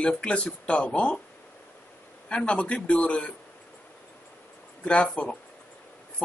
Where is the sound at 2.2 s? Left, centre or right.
Centre.